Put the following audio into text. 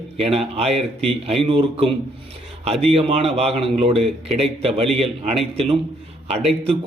என 1500க்கும் அதிகமான வாகனங்களோடு கிடைத்த வழிகள் அனைத்திலும் அடைத்து.